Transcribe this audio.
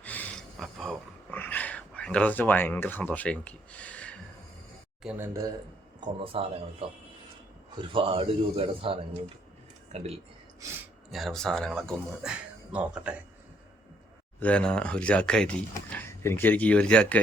അപ്പോൾ ഭയങ്കര വെച്ചാൽ ഭയങ്കര സന്തോഷം എനിക്ക്. ഒക്കെയാണ് എന്റെ കൊണ്ട സാധനങ്ങൾ കേട്ടോ. ഒരുപാട് രൂപയുടെ സാധനങ്ങളുണ്ട്, കണ്ടില്ലേ? ഞാനിപ്പോൾ സാധനങ്ങളൊക്കെ ഒന്ന് നോക്കട്ടെ. ഇതന്നെ ഒരു ചാക്ക് അരി. എനിക്ക് ശരിക്കും ഈ ഒരു ചാക്ക്.